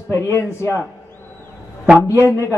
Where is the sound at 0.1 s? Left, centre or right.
Left.